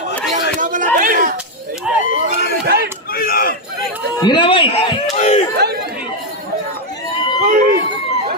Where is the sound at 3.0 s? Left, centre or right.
Left.